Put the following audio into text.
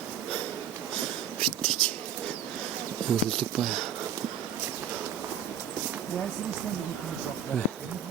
Bittik. Yorulduk bayağı.